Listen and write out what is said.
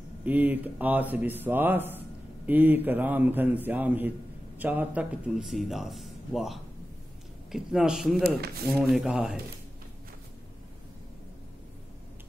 एक आस विश्वास, एक राम घन श्याम हित चातक तुलसीदास। वाह, कितना सुंदर उन्होंने कहा है।